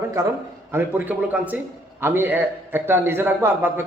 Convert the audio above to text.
কারণ আমি পরীক্ষামূলক আনছি, আমি একটা নিজে রাখবো আর বাদ বাকি।